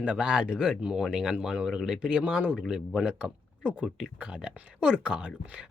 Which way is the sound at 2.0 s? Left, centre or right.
Right.